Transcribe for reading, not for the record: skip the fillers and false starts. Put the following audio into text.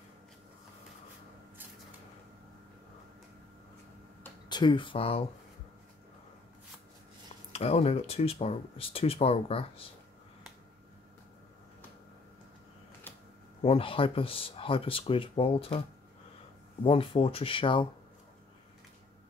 2 Foul. Oh no, got two spiral. It's two Spiral Grass. 1 Hyper Squid Walter. 1 Fortress Shell.